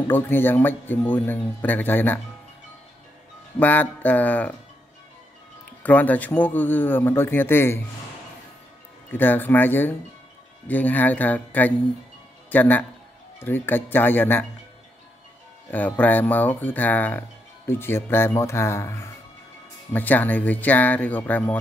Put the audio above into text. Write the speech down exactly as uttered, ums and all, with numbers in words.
ដូចគ្នាយ៉ាងម៉េចជាមួយនឹងព្រះកច្ចាយនៈ? បាទ អឺ គ្រាន់តែឈ្មោះគឺមិនដូចគ្នាទេ គឺថាខ្មែរយើងយើងហៅថាកញ្ចនៈឬកច្ចាយនៈ ប្រែមកគឺថាដូចជាប្រែមកថាម្ចាស់នៃវាចា ឬក៏ប្រែមក។